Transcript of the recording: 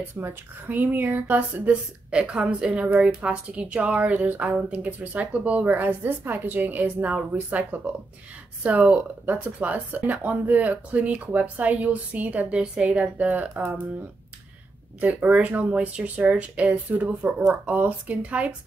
It's much creamier. Plus, it comes in a very plasticky jar. I don't think it's recyclable, whereas this packaging is now recyclable. So that's a plus. And on the Clinique website, you'll see that they say that the original Moisture Surge is suitable for all skin types.